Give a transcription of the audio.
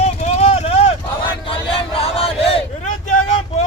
పోవాలి. పవన్ కళ్యాణ్ రావాలి. నిరుద్యోగం.